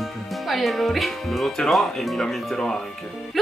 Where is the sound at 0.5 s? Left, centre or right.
Centre.